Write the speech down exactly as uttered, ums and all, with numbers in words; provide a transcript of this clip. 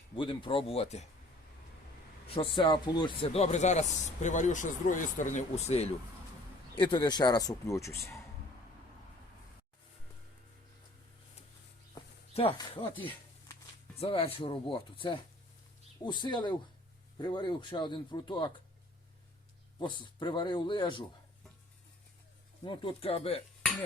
Будемо пробувати. Що з цього вийде. Добре, зараз приварю ще з другої сторони, усилю. І туди ще раз включусь. Так, от і завершив роботу. Це усилив, приварив ще один пруток, пос- приварив лижу. Ну тут каби не.